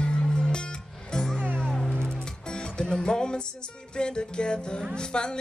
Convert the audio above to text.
Been a moment since we've been together. Finally.